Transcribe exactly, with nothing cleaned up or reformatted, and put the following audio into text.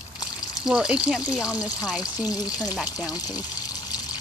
Well, it can't be on this high, so you need to turn it back down, please.